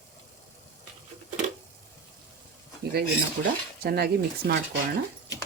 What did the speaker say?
ಈಗ ಇದನ್ನು ಕೂಡ ಚೆನ್ನಾಗಿ ಮಿಕ್ಸ್ ಮಾಡ್ಕೊಳ್ಳೋಣ.